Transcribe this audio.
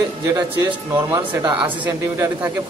যেটা chest normal সেটা 80 সেন্টিমিটারই থাকে।